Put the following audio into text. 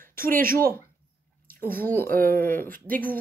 Tous les jours, dès que vous vous